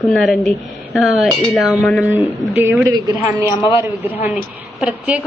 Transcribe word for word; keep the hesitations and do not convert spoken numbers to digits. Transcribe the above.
ఉన్నారండి. ఇలా మనం దేవుడి విగ్రహాన్ని, అమ్మవారి విగ్రహాన్ని ప్రత్యేక.